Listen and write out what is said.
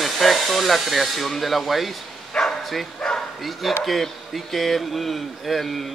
Efecto la creación de la UAIS, ¿sí? Y que el